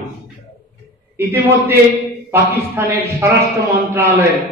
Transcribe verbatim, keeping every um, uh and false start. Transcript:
ইতিমধ্যে পাকিস্তানের স্বরাষ্ট্র মন্ত্রণালয়ের।